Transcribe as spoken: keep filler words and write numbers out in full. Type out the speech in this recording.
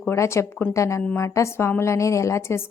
కూడా చెప్పుకుంటాను అనమాట. స్వాములు అనేది ఎలా చేసుకుంటారు.